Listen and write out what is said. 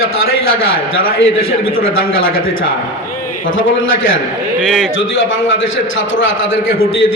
তারাই লাগায় যারা এই দেশের ভিতরে দাঙ্গা লাগাতে চায়। কথা বলেন না কেন? যদিও বাংলাদেশের ছাত্ররা তাদেরকে হটিয়ে।